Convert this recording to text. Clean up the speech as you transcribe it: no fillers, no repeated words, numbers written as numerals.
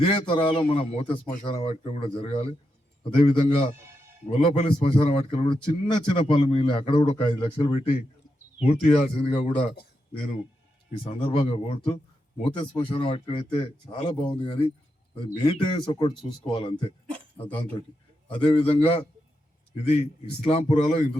ఇదే తరాలో మన మోతే శ్మశాన వాటిక కూడా జరగాలి. అదేవిధంగా గొల్లపల్లి శ్మశాన వాటికలో కూడా చిన్న చిన్న పనులు మిగిలిన అక్కడ కూడా ఒక 5 లక్షలు పెట్టి పూర్తి చేయాల్సిందిగా కూడా నేను ఈ సందర్భంగా కోరుతూ, మోతే శ్మశాన వాటిక అయితే చాలా బాగుంది కానీ అది మెయింటెనెన్స్ ఒకటి చూసుకోవాలంతే దాంతో. అదేవిధంగా ఇది ఇస్లాంపురాలో హిందూ.